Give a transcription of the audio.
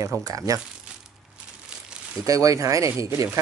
Em thông cảm nha. Thì cây quay thái này thì cái điểm khác.